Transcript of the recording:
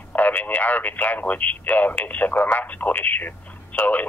In the Arabic language, it's a grammatical issue. So in